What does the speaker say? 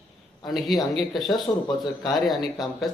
आणि ही अंगे कशा स्वरूपाचं कार्य आणि कामकाज.